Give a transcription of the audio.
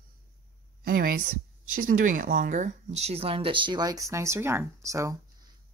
Anyways, she's been doing it longer, and she's learned that she likes nicer yarn, so.